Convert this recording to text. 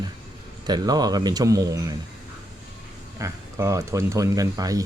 แต่ล่อกันเป็นชั่วโมงเลยนะ อ่ะก็ทนกันไป